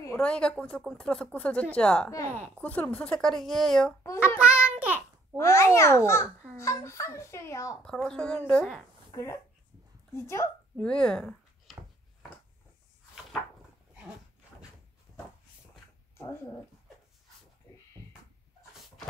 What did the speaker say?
호랑이가 꿈틀꿈틀어서 구슬 줬죠? 네. 구슬 무슨 색깔이게요? 아, 파란색. 오. 아니야. 하늘색이요. 파란색인데? 그래? 진짜? 예.